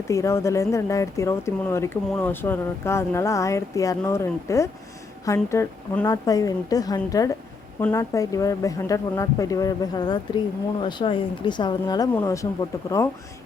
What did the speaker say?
2020லேருந்து 2023 வரைக்கும் 3 வருஷம் இருக்கா? அதனால 1200 into 100, 105 into 100, 105 divide by 100, 105 divide by 100, 3. 3 வருஷம் இன்க்ரீஸ் ஆகிறதுனால 3 வருஷம் போட்டுக்கிறோம்.